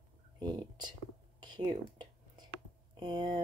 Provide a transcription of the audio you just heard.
feet cubed. And